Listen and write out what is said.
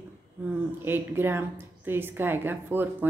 8 ग्राम, तो इसका आएगा 4.